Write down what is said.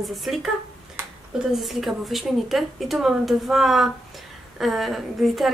Ze Sleeka, bo ten ze Sleeka był wyśmienity. I tu mam dwa glittery.